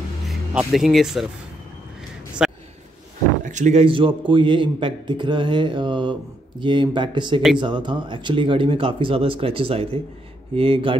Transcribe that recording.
आप देखेंगे इस तरफ। एक्चुअली गाइस जो आपको ये इम्पैक्ट दिख रहा है, ये इम्पैक्ट इससे कहीं ज़्यादा था। एक्चुअली गाड़ी में काफ़ी ज़्यादा स्क्रैचेस आए थे। ये गाड़ी।